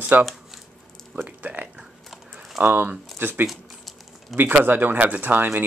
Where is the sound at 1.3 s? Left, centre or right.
Right.